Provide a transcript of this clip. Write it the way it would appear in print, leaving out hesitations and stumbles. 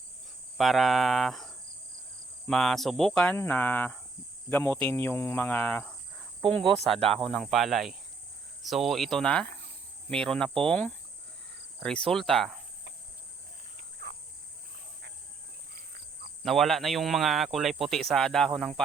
Para masubukan na gamutin yung mga punggo sa dahon ng palay. So ito na, meron na pong resulta. Nawala na yung mga kulay puti sa dahon ng palay.